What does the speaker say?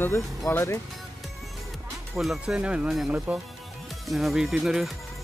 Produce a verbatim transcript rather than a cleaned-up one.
അത് വളരെ പുലർച്ചെ തന്നെ വരണം. ഞങ്ങളിപ്പോൾ വീട്ടിൽ നിന്നൊരു